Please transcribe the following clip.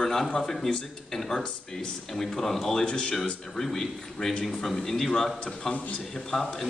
We're a nonprofit music and arts space, and we put on all ages shows every week, ranging from indie rock to punk to hip hop and